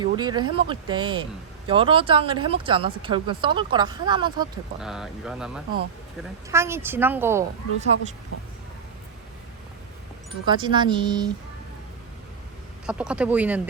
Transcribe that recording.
요리를 해 먹을 때 여러 장을 해 먹지 않아서 결국은 썩을 거라 하나만 사도 될 것 같아. 아, 이거 하나만? 어. 그래. 향이 진한 거로 사고 싶어. 누가 진하니? 다 똑같아 보이는데.